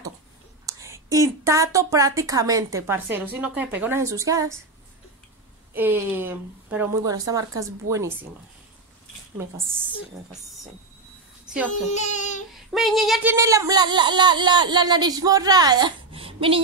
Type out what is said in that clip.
Intacto prácticamente, parcero, sino que se pega unas ensuciadas. Pero muy bueno, esta marca es buenísima. Me fascina, me fascina. ¿Sí o qué? Mi niña tiene la nariz morada. Mi niña.